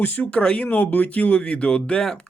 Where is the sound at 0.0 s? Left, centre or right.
Left.